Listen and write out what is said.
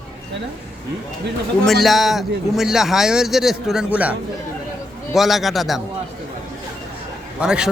কুমিল্লা হাইওয়ের যে রেস্টুরেন্টগুলা গলা কাটা দাম অনেক।